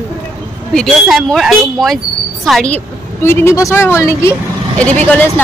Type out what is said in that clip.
Video চাই মোৰ। আৰু মই 2-3 বছৰ হ'ল নেকি ADB college.